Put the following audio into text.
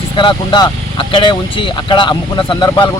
తీసుకురాకుండా అక్కడే ఉంచి అక్కడ అమ్ముకున్న సందర్భాలు.